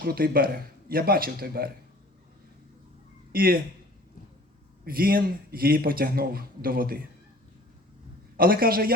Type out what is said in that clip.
Крутий берег. Я бачив той берег. І він її потягнув до води. Але каже, я.